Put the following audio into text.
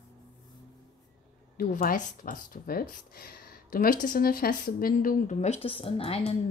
Du weißt, was du willst. Du möchtest in eine feste Bindung, du möchtest in einen